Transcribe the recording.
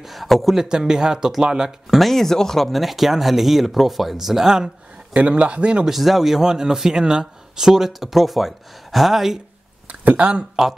أو كل التنبيهات تطلع لك. ميزة أخرى بدنا نحكي عنها اللي هي ال profiles. الآن اللي ملاحظينه بالزاوية هون انه في عندنا صوره profile، هاي الآن.